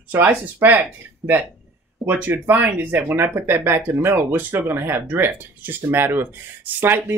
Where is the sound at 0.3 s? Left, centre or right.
Right.